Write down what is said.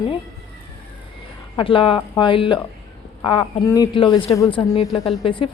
అట్లా ఆయిల్లో అన్నిట్లో వెజిటేబుల్స్ అన్నిట్లో కలిపేసి.